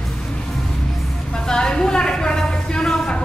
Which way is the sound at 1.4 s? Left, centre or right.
Centre.